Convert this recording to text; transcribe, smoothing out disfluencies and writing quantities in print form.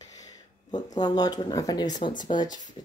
But the landlord wouldn't have any responsibility.